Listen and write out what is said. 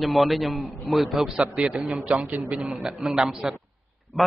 ខ្ញុំមកនេះខ្ញុំមើលភៅផ្សិតទៀតខ្ញុំចង់ចេញវិញខ្ញុំនឹងដាំផ្សិត។